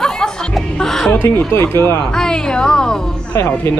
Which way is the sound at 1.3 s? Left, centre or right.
Left.